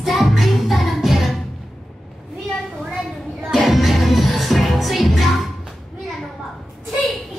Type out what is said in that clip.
Vi ơi, cố lên đừng bị loạn. Vi là đồng bọn chị.